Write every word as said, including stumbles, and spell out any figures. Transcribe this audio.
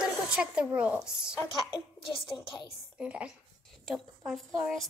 Gonna go check the rules. Okay, just in case. Okay. Don't poop on floors.